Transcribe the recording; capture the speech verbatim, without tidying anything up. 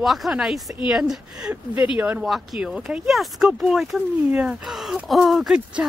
Walk on ice and video and walk you, okay? Yes, good boy, come here. Oh, good job.